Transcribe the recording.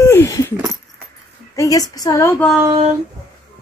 Thank you sa pasalubong.